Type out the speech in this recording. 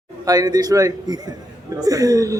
Hi Nitish Bhai.